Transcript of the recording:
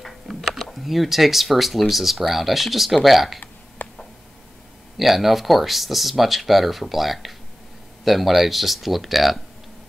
He who takes first loses ground. I should just go back. Yeah, no, of course. This is much better for black than what I just looked at.